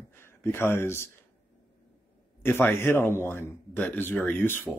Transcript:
Because if I hit on one that is very useful,